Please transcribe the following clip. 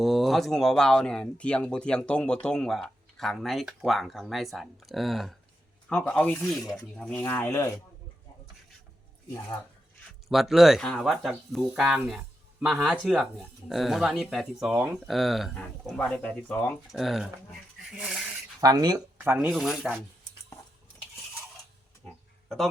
เฮาสิฮู้ว่าวาล์วเนี่ยเที่ยงบ่เที่ยงตรงบ่ตรงว่าข้างในกว้างข้างในสั้น เออ เฮาก็เอาวิธีแบบนี้ครับง่ายๆเลยเนี่ยครับ วัดเลย วัดจากดูกลางเนี่ยมาหาเชือกเนี่ย เออ สมมติว่านี่ 82 เออ ผมว่าได้ 82 เออ ฝั่งนี้ก็เหมือนกันก็ต้อง